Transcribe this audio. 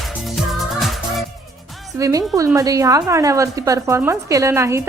Swimming पूलमध्ये ह्या गाण्यावरती परफॉर्मन्स केलं नाही.